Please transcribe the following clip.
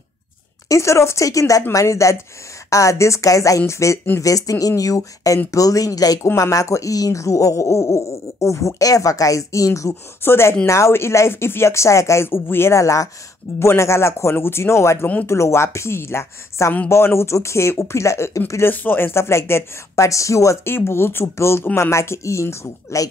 Instead of taking that money that these guys are investing in you and building like umamakho indlu or whoever, guys, indlu, so that now life if iyakushaya, guys, ubuyela la kubonakala khona ukuthi, you know what, lo muntu lo waphila, sambona ukuthi okay, uphila impilo so and stuff like that, but he was able to build umamakhe indlu, like.